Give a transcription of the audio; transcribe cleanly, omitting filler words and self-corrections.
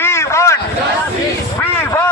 We want. We want.